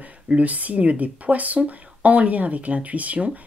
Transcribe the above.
Le signe des poissons en lien avec l'intuition.